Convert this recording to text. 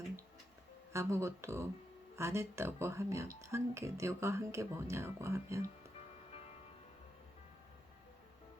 아무것도 안 했다고 하면, 한 게, 내가 한 게 뭐냐고 하면.